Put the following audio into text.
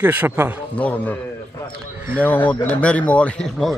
Kiša pala? Mnogo, mnogo. Nemamo, ne merimo, ali mnogo.